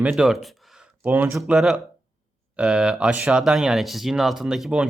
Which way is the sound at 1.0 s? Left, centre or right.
Right.